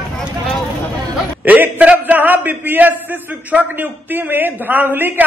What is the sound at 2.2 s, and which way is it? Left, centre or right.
Speech, right.